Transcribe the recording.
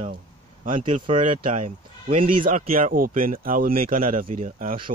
Now, until further time, when these ackee are open, I will make another video and show.